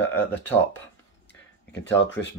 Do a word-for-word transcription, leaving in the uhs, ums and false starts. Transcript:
At the top, you can tell Chris.